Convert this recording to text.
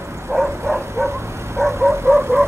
(no speech)